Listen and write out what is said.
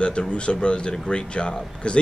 That the Russo brothers did a great job because they